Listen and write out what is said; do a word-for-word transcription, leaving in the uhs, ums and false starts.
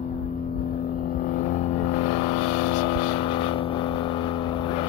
(no speech)